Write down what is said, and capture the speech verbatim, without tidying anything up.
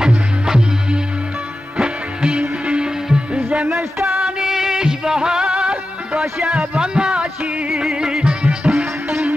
زمستانش بهار باشه بماشی.